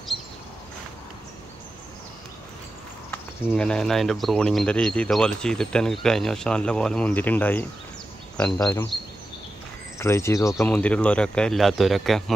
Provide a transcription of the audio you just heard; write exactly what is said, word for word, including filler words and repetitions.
ഇങ്ങനെ തന്നെ അതിന്റെ ബ്രൂണിങ്ങിന്റെ രീതി ഇതേപോലെ ചെയ്തിട്ട് എനിക്ക് കഴിഞ്ഞ വർഷം നല്ല പോലെ മുന്തിരി ഉണ്ടായി. അപ്പം എന്തായാലും ട്രൈ ചെയ്ത് നോക്കാം. മുന്തിരി ഉള്ളവരൊക്കെ ഇല്ലാത്തവരൊക്കെ.